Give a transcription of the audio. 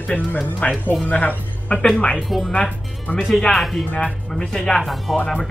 เป็นเหมือนไหมพรมนะครับมันเป็นไหมพรมนะมันไม่ใช่หญ้าจริงนะมันไม่ใช่หญ้าสังเคราะห์นะมัน